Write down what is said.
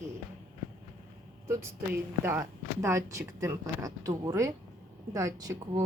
Тут стоїть датчик температури, датчик.